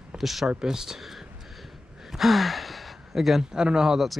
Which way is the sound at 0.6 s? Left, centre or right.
Centre.